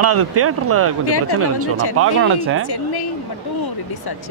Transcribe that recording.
ஆனால் அது தியேட்டரில் கொஞ்சம் பிரச்சனை இருந்துச்சு. நான் பார்க்கணும்னு நினச்சேன். சென்னை மட்டும் ரிலீஸ் ஆச்சு.